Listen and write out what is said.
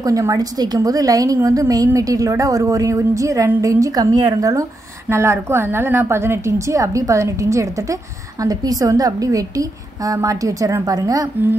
கொஞ்சம் மடித்து தைக்கும்போது லைனிங் வந்து மெயின் மெட்டீரியலோட ஒரு இன்ச்சு 2 இன்ச்சு கம்மியாக இருந்தாலும் நல்லாயிருக்கும். அதனால் நான் 18 இன்ச்சு அப்படி 18 இன்ச்சு எடுத்துகிட்டு அந்த பீஸை வந்து அப்படி வெட்டி மாட்டி வச்சிடறேன் பாருங்கள்.